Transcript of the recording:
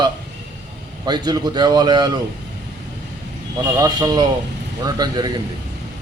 పైచిలుకు దేవాలయాలు మన రాష్ట్రంలో ఉండటం జరిగింది.